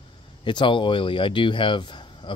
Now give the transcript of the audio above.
It's all oily. I do have a